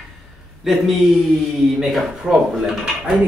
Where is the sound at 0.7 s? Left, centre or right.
Centre.